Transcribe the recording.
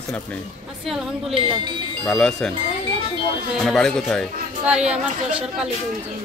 আছেন আপনি? আছি আলহামদুলিল্লাহ। ভালো আছেন? মানে বাড়ি কোথায়? বাড়ি আমার যশোর কালীগঞ্জ।